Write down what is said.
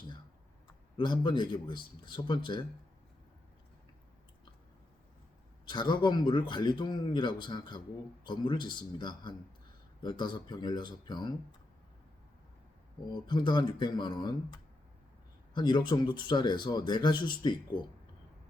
것이냐를 한번 얘기해 보겠습니다. 첫 번째, 자가 건물을 관리동이라고 생각하고 건물을 짓습니다. 한 15평, 16평, 평당 한 600만 원, 한 1억 정도 투자를 해서 내가 쉴 수도 있고.